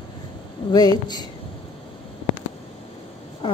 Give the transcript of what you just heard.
Which